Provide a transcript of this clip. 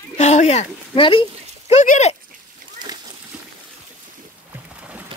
Oh yeah. Ready? Go get it.